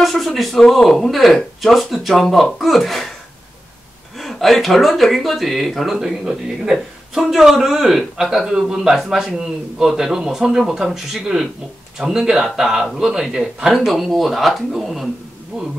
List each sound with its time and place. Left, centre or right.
0.0 s speech: centre
4.2 s a man's voice: centre